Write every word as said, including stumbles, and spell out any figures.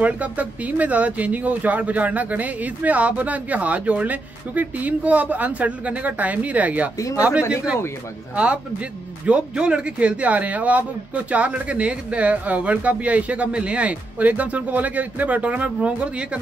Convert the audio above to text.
World cup तक team में ज्यादा चेंजिंग हो, उछाड़ पछाड़ ना करें। इसमें आप ना इनके हाथ जोड़ लें, क्योंकि टीम को अब अनसेटल करने का टाइम नहीं रह गया। टीम आपने जितने हुई है पाकिस्तान, आप जो जो लड़के खेलते आ रहे हैं, अब आपको चार लड़के नए वर्ल्ड कप या एशिया कप में ले आए और एकदम से उनको बोले कि इतने बड़े टूर्नामेंट परफॉर्म करो, तो ये करना।